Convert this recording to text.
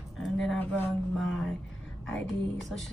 And then I brought my ID, social.